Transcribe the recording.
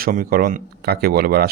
সমীকরণ কাকে বলে বা?